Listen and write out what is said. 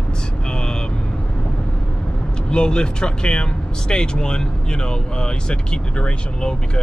Low lift truck cam, stage one. You know, he said to keep the duration low because